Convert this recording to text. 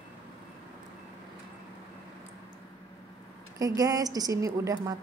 Oke guys, di sini udah matang.